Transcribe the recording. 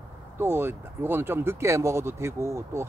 또 요거는 좀 늦게 먹어도 되고 또.